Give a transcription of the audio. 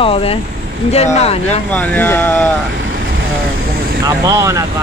Dove? In Germania? Germania, come si chiama? A Monaco.